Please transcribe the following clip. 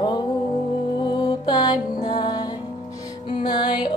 Hope I'm not my